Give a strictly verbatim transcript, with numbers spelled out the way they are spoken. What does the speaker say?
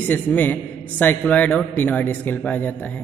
में साइक्लॉयड और ctenoid scale पाया जाता है।